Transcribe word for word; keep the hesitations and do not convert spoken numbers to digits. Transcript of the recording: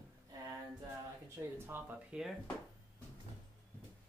And uh, I can show you the top up here.